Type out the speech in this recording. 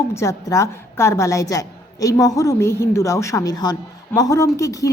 যাত্রা কারবালায় যায়। এই মহরমে হিন্দুরাও সামিল হন। মহরমকে ঘিরে।